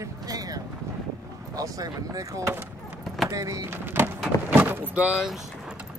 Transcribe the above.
Damn. I'll save a nickel, penny, a couple dimes.